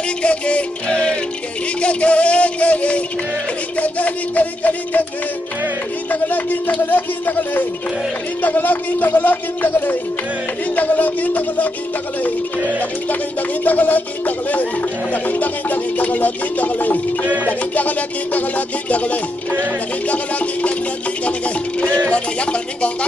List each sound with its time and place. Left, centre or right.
0.2 s music: left
3.7 s speech: left
6.0 s speech: left
13.7 s speech: left
18.9 s music: left